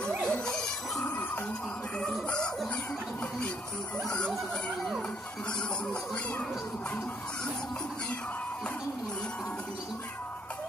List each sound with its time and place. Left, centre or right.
0.2 s music: centre
1.0 s music: left
4.0 s a sound: centre